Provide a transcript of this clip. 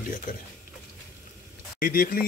लिया करें। ये देख लीजिए।